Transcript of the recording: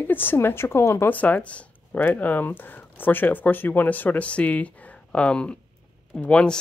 It's symmetrical on both sides, right? Unfortunately, of course, you want to sort of see one